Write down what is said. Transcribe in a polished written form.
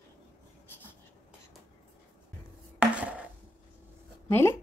Maili.